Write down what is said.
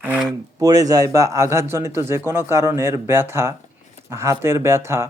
পড়ে যায় বা আঘাতজনিত যে কোনো কারণের ব্যথা, হাতের ব্যথা।